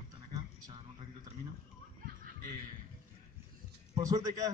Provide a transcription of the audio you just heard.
Están acá, ya en un ratito termino. Por suerte cada vez